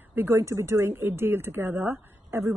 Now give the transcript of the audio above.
We're going to be doing a deal together. Everyone.